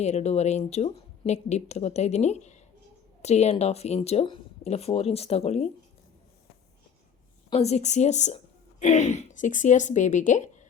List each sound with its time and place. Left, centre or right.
0.0 s speech: left
7.5 s speech: left